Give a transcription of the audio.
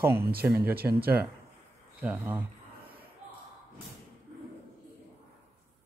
空，我们签名就签这儿，这样啊。